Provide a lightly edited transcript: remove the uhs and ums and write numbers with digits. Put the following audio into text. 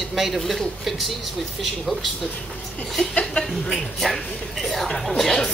It made of little pixies with fishing hooks that...